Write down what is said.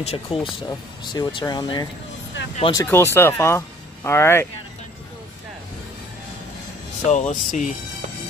Bunch of cool stuff. See what's around there. Bunch of cool stuff, huh? All right. So let's see.